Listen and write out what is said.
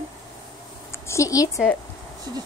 She eats it. She just.